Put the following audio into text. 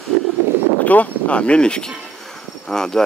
Кто? А, мельнички. А, да,